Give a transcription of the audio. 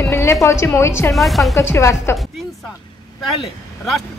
मिलने पहुंचे मोहित शर्मा और पंकज श्रीवास्तव। 3 साल पहले राष्ट्र।